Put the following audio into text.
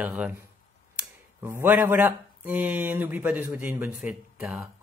Voilà, voilà. Et n'oublie pas de souhaiter une bonne fête à